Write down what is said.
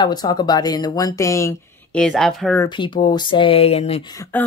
I would talk about it. And the one thing is I've heard people say, and